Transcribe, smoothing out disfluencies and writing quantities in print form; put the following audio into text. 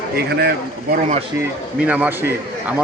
এখানে বড় মাসি, মিনা মাসি, আমার।